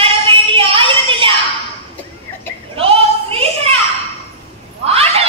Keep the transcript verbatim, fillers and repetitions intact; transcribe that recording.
വേണ്ടി ആയിരുന്നില്ല. എടോ ശ്രീധര.